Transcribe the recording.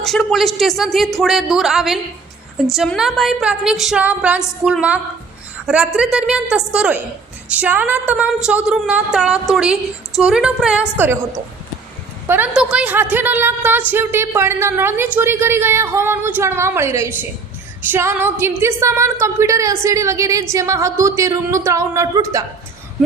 દક્ષિણ પોલીસ સ્ટેશનથી થોડે દૂર આવેલ જમનાબાઈ પ્રાથમિક શાળા બ્રાન્ચ સ્કૂલમાં રાત્રિ દરમિયાન તસ્કરોએ શાળાના તમામ 14 રૂમના તાળા તોડી ચોરીનો પ્રયાસ કર્યો હતો, પરંતુ કંઈ હાથે ન લાગતા છેવટે પાણીના નળની ચોરી કરી ગયા હોવાનું જાણવા મળી રહ્યું છે. શાળાનો કિંમતી સામાન, કમ્પ્યુટર, એલસીડી વગેરે જેમાં હતું તે રૂમનું તાળું ન તૂટતા.